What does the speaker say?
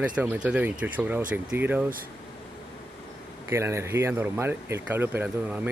En este momento es de 28 grados centígrados, que la energía normal, el cable operando normalmente.